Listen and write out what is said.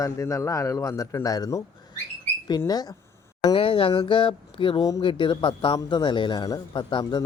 നിന്നുള്ള ആളുകൾ വന്നിട്ടുണ്ടായിരുന്നു. പിന്നെ അങ്ങനെ ഞങ്ങൾക്ക് റൂം കിട്ടിയത് 10-ാമത്തെ നിലയിലാണ്. 10-ാമത്തെ.